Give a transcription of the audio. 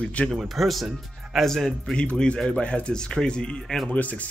Genuine person, as in he believes everybody has this crazy animalistic